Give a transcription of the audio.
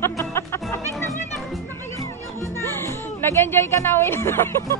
Nag-enjoy ka na, uwi na tayo.